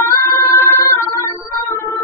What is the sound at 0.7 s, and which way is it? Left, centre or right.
Organ, left.